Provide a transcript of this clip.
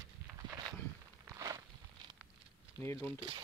Nee, lohnt sich.